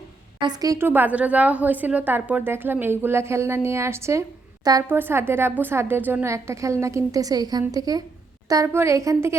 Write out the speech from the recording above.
আজকে একটু বাজারে যাওয়া হয়েছিল, তারপর দেখলাম এইগুলা খেলনা নিয়ে আসছে। তারপর সাদের আব্বু সাদের জন্য একটা খেলনা কিনতেছে এখান থেকে। তারপর এখান থেকে।